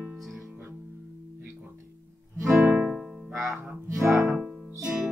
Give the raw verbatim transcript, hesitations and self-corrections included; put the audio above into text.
Ese es el, el corte. Baja, baja, sube.